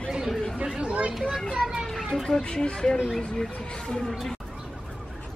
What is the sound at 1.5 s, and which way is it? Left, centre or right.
Children playing, centre.